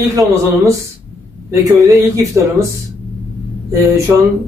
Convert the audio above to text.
İlk Ramazanımız ve köyde ilk iftarımız. Şu an